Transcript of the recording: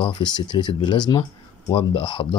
في ال citrated plasma وابدا احضنها.